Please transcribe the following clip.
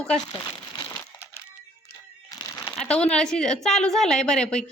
असतात. आता उन्हाळा चालू झालाय बऱ्यापैकी.